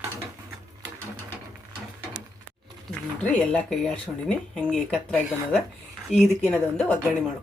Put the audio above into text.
ನೋಡ್ರಿ, ಎಲ್ಲ ಕೈ ಆಡ್ಸ್ಕೊಂಡಿನಿ, ಹೆಂಗೆ ಏಕತ್ರಾಗಿ ಬಂದದ. ಈಗ ಇದಕ್ಕೇನದ ಒಂದು ಒಗ್ಗರಣೆ.